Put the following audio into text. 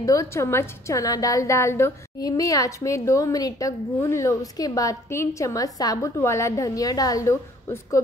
2 चम्मच चना दाल डाल दो। धीमी आंच में 2 मिनट तक भून लो। उसके बाद 3 चम्मच साबुत वाला धनिया डाल दो, उसको।